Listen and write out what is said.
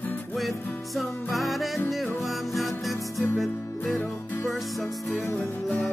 with somebody new. I'm not that stupid little person still in love.